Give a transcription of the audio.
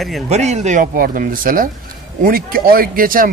Bir yilda yopib yubordim desalar, 12 oygacha.